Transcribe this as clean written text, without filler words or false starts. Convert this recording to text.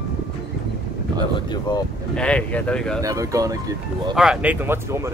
Never give up. Hey, yeah, there you go. Never gonna give you up. All right, Nathan, what's your